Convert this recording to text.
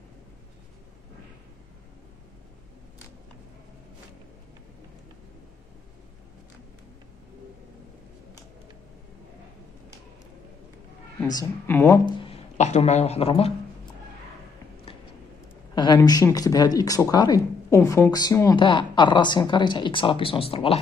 مزيان. Moins، لاحظوا معايا واحد ال remarque، غنمشي نكتب هاد x au carré en fonction تاع ال racine carrée تاع x à la puissance 3.